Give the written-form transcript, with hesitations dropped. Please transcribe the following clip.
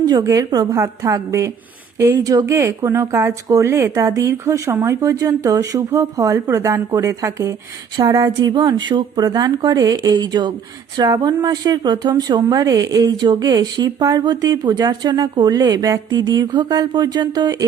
যোগের প্রভাব থাকবে। এই যোগে কোনো কাজ করলে তা দীর্ঘ সময় পর্যন্ত শুভ ফল প্রদান করে থাকে। সারা জীবন সুখ প্রদান করে এই যোগ। শ্রাবণ মাসের প্রথম সোমবারে এই যোগে শিব পার্বতীর পূজার্চনা করলে ব্যক্তি দীর্ঘকাল পর্যন্ত।